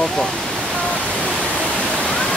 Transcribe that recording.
Oko.